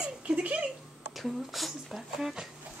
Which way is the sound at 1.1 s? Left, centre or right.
Centre.